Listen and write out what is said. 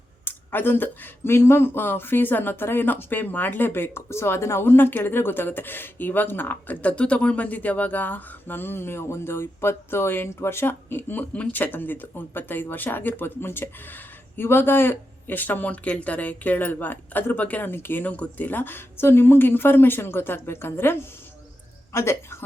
ಅದೊಂದು minimum fees ಅನ್ನೋ ಥರ ಏನೋ ಪೇ ಮಾಡಲೇಬೇಕು. ಸೊ ಅದನ್ನು ಅವ್ರನ್ನ ಕೇಳಿದ್ರೆ ಗೊತ್ತಾಗುತ್ತೆ. ಇವಾಗ ನಾ ದತ್ತು ತೊಗೊಂಡು ಬಂದಿದ್ದು ಯಾವಾಗ? ನಾನು ಒಂದು 28 ವರ್ಷ ಮುಂಚೆ ತಂದಿದ್ದು, 25 ವರ್ಷ ಆಗಿರ್ಬೋದು ಮುಂಚೆ. ಇವಾಗ ಎಷ್ಟು ಅಮೌಂಟ್ ಕೇಳ್ತಾರೆ, ಕೇಳಲ್ವಾ, ಅದ್ರ ಬಗ್ಗೆ ನನಗೇನೂ ಗೊತ್ತಿಲ್ಲ. ಸೊ ನಿಮಗೆ ಇನ್ಫಾರ್ಮೇಷನ್ ಗೊತ್ತಾಗಬೇಕಂದ್ರೆ ಅದೇ.